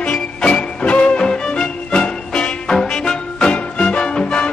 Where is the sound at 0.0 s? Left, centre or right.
Left.